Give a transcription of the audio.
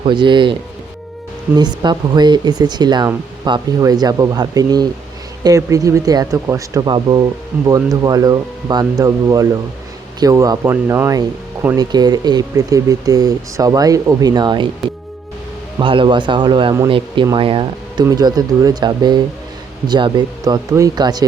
খোঁজে। নিষ্পাপ হয়ে এসেছিলাম, পাপী হয়ে যাব ভাবিনি। এই পৃথিবীতে এত কষ্ট পাবো। বন্ধু বলো, বান্ধব বলো, কেউ আপন নয়। ক্ষণিকের এই পৃথিবীতে সবাই অভিনয়। ভালোবাসা হলো এমন একটি মায়া, তুমি যত দূরে যাবে যাবে ততই কাছে।